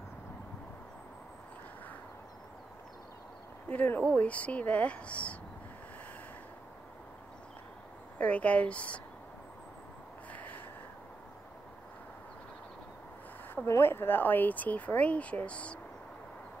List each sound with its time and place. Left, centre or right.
3.6 s speech: left
8.2 s speech: centre
10.3 s a sound: left
13.7 s speech: left; by 15.8 s centre